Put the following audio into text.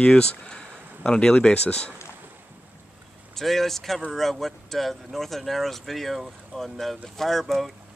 Use on a daily basis. Today let's cover what the North of the Narrows video on the fireboat.